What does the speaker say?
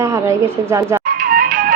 হারাই গেছে।